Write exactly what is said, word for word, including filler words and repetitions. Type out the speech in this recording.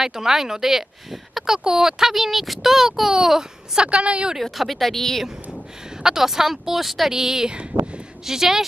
ないとないので、なんかこう旅に行くとこう魚料理を食べたり、あとは散歩をしたり、自転。